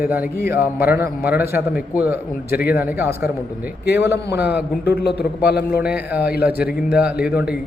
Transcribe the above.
దానికి మరణ శాతం ఎక్కువ జరిగేదానికి ఆస్కారం ఉంటుంది. కేవలం మన గుంటూరులో తురకపాలెంలోనే ఇలా జరిగిందా, లేదు అంటే